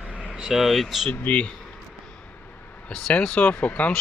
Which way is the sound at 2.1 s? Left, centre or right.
Left.